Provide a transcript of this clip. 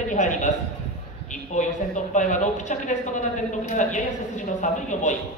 に入ります。一方予選突破へは6着ですと 7.67、やや背筋の寒い思い。